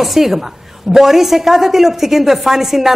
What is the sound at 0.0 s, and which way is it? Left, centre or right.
A woman's voice, centre.